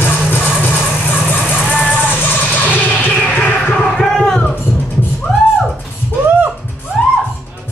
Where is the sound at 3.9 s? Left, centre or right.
Centre.